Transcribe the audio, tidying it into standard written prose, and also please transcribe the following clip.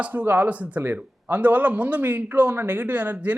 పాజిటివ్గా ఆలోచించలేరు. అందువల్ల ముందు మీ ఇంట్లో ఉన్న నెగిటివ్ ఎనర్జీని